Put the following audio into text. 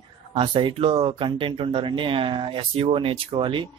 ఆ సైట్లో కంటెంట్ ఉండాలండి, SEO నేర్చుకోవాలి.